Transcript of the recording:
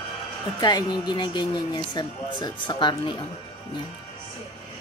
Pagkain niya, ginaganyan niya sa karne. Oh. Yan.